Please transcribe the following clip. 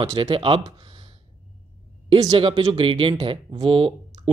पहुंच रहे थे। अब इस जगह पे जो ग्रेडियंट है वो।